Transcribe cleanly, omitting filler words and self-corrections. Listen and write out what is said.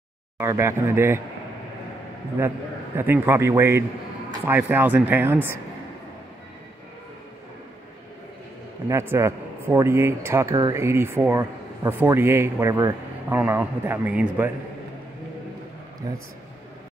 Back in the day. That thing probably weighed 5,000 pounds. And that's a 48 Tucker 84 or 48, whatever. I don't know what that means, but that's.